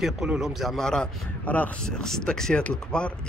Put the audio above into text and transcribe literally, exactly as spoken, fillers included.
كيقولوا لهم زعما راه راه خص الطاكسيات الكبار.